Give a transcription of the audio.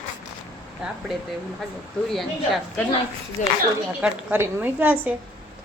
તો આપણે તો એવું લાગે તુરિયાનું શાક કરી નાખીશું. જો તુરિયા કટ કરીને મૂક્યા છે.